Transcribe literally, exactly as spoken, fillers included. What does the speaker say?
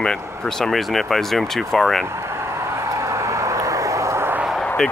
It for some reason if I zoom too far in. It